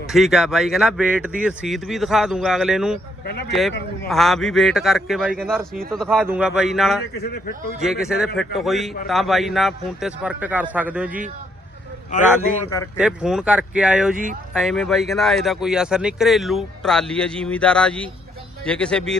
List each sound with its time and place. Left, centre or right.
0.1 s speech: centre
4.1 s speech: centre
12.1 s a man's voice: left
13.0 s speech: centre